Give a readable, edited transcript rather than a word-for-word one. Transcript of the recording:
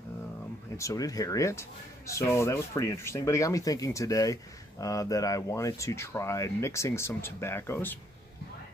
And so did Harriet. So that was pretty interesting. But it got me thinking today that I wanted to try mixing some tobaccos.